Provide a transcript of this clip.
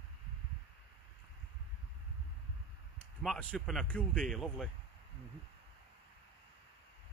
Tomato soup on a cool day, lovely. Mm-hmm.